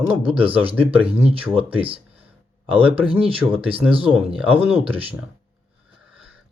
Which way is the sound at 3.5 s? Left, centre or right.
Right.